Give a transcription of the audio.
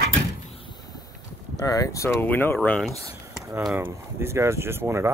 All right, so we know it runs. These guys just wanted